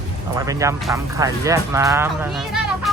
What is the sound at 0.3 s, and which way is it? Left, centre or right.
Speech, centre.